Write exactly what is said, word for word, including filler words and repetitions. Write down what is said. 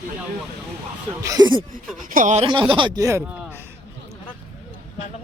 ആരാണ് അതാക്കിയാറ്?